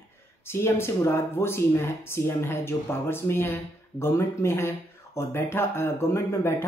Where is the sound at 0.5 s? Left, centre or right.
Left.